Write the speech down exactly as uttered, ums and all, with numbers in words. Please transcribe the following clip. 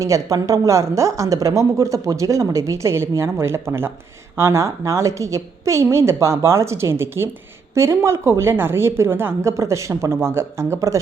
நீங்கள் அது பண்ணுறவங்களா இருந்தால் அந்த பிரம்ம முகூர்த்த பூஜைகள் நம்முடைய வீட்டில் எளிமையான முறையில் பண்ணலாம். ஆனால் நாளைக்கு எப்பயுமே இந்த பா பாலாஜி ஜெயந்திக்கு பெருமாள் கோவிலில் நிறைய பேர் வந்து அங்க பிரதட்சணம் பண்ணுவாங்க. அங்க பிரதட்சணம்.